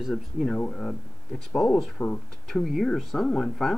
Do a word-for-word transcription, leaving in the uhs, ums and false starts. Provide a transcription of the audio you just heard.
you know, uh, exposed for two years, someone finally.